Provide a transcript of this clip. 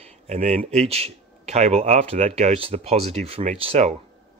And then each cable after that goes to the positive from each cell.